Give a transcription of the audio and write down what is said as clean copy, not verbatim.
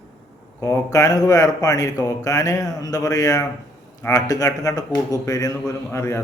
കോക്കാനൊക്കെ വേറെ പണി. കോക്കാന് എന്താ പറയുക, ആട്ടുംകാട്ടും കണ്ട കൂർക്കുപ്പേരിയെന്ന് പോലും അറിയാത്ത.